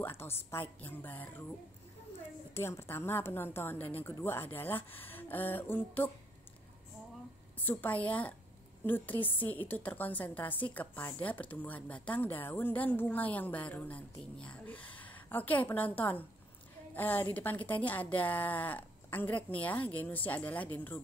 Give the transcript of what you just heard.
Atau spike yang baru. Itu yang pertama penonton. Dan yang kedua adalah untuk supaya nutrisi itu terkonsentrasi kepada pertumbuhan batang, daun, dan bunga yang baru nantinya. Oke penonton, di depan kita ini ada anggrek nih ya, genusnya adalah Dendrobium.